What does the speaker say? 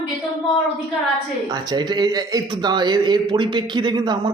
বেতন পাওয়ার অধিকার আছে। আচ্ছা, এটা এই তো এর পরিপ্রেক্ষিতে কিন্তু আমার।